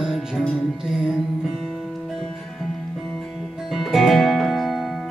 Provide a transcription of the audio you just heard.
I jumped in.